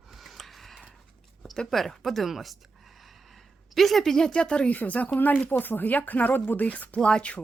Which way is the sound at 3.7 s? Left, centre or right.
Centre.